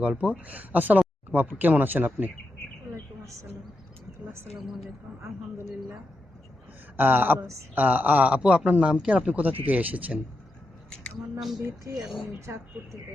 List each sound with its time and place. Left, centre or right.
0.0 s speech: centre
4.5 s speech: centre
6.9 s speech: right; by 9.2 s centre
9.2 s speech: right
11.3 s speech: centre
12.5 s a woman's voice: right